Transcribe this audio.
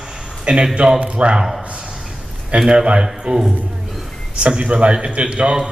and their dog growls. And they're like, ooh. Some people are like, if their dog